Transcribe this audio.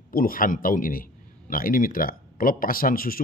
puluhan tahun ini. Nah ini mitra, pelepasan susu.